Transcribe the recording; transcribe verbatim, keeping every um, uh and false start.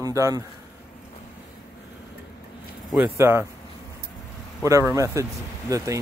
Done with uh, whatever methods that they